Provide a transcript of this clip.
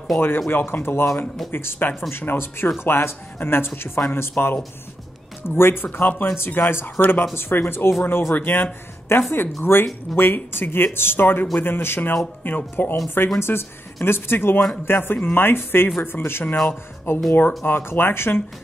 Quality that we all come to love and what we expect from Chanel is pure class, and that's what you find in this bottle. Great for compliments. You guys heard about this fragrance over and over again. Definitely a great way to get started within the Chanel, you know, Pour Homme fragrances. And this particular one, definitely my favorite from the Chanel Allure collection.